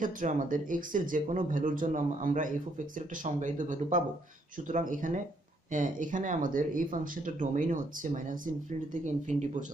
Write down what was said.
ক্ষেত্রে আমাদের এক্স এর যে কোনো ভ্যালুর জন্য আমরা F of x এর একটা সংজ্ঞায়িত ভ্যালু পাবো। সুতরাং এখানে আমাদের এই ফাংশনটার ডোমেইন হচ্ছে মাইনাস ইনফিনিটি থেকে ইনফিনিটি পর্যন্ত।